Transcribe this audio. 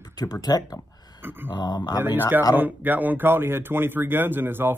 to protect them. They just got one caught. He had 23 guns in his office.